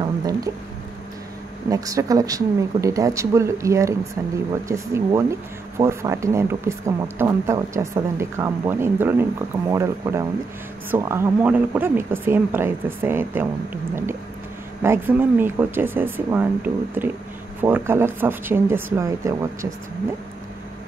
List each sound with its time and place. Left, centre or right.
0.0 s a sound: centre
1.7 s a woman's voice: centre
14.8 s a woman's voice: centre